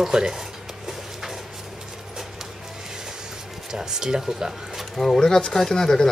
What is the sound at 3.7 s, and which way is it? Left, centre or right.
Speech, centre.